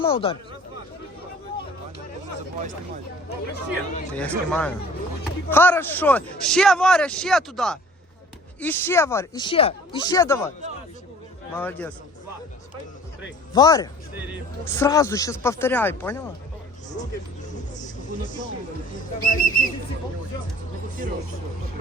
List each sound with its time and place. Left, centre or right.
0.0 s speech: centre
4.1 s a man's voice: centre
11.5 s a man's voice: centre
13.5 s speech: centre
18.9 s speech: left